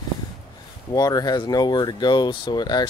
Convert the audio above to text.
Water has nowhere to go, so it actually